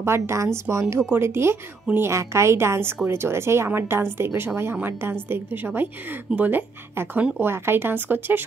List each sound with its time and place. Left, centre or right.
0.0 s a woman's voice: right